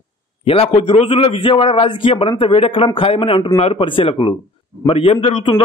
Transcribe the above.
ఇలా కొద్ది రోజుల్లో విజయవాడ రాజకీయం మరింత వేడెక్కడం ఖాయమని అంటున్నారు పరిశీలకులు. మరి ఏం జరుగుతుందో?